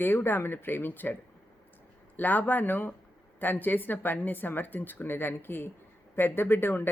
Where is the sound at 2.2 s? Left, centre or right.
Left.